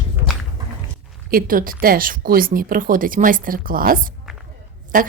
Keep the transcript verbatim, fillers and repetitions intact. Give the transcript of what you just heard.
І тут теж в кузні проходить майстер-клас. Так.